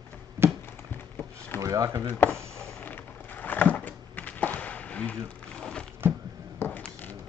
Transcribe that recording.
Stojakovic. Egypt. And that's it.